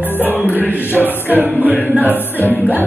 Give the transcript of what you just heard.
Să îngrijească mâna stângă.